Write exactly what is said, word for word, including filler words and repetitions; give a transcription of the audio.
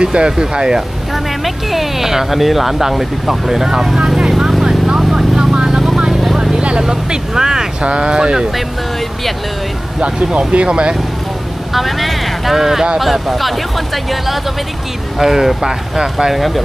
ที่เจอคือใครอ่ะ กะละแมแม่เกด อ่ะอันนี้ร้านดังใน TikTok เลยนะครับ ร้านใหญ่มากเหมือนรอบก่อนที่เรามาแล้วก็มาอยู่แถวนี้แหละแล้วรถติดมาก ใช่ คนแบบเต็มเลยเบียดเลย อยากชิมของพี่เขาไหม เอาไหมแม่ได้ เออได้ เปิด ไปไป ก่อนที่คนจะเยอะแล้วเราจะไม่ได้กิน เออไปอ่ะไปงั้นเดี๋ยว